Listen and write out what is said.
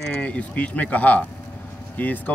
Speech में कहा कि इसका।